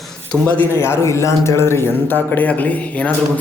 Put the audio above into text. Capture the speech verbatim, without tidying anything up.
ತುಂಬ ದಿನ ಯಾರೂ ಇಲ್ಲ ಅಂತ ಹೇಳಿದ್ರೆ ಎಂಥ ಕಡೆ ಆಗಲಿ ಏನಾದರೂ.